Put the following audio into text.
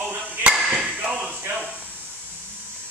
Hold up the gate. Okay, you're going. Let's go.